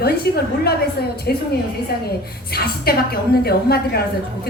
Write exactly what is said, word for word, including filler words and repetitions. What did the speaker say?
연식을 몰라 뵀어요. 죄송해요. 세상에 사십 대밖에 없는데 엄마들이라서.